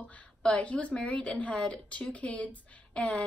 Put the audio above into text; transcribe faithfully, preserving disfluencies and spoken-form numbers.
But he was married and had two kids, and